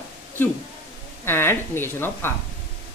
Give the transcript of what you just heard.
Q and negation of R.